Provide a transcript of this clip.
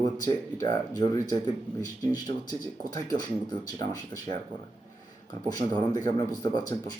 হচ্ছে এটা জরুরি চাইতে বেশি জিনিসটা হচ্ছে যে কোথায় কী অসঙ্গতি হচ্ছে এটা আমার সাথে শেয়ার করা। কারণ প্রশ্নের ধরন দেখে আপনারা বুঝতে পারছেন প্রশ্ন।